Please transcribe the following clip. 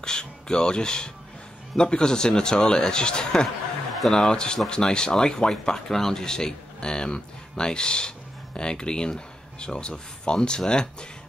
Looks gorgeous. Not because it's in the toilet, it's just, don't know, it just looks nice. I like white background, you see. Nice green sort of font there.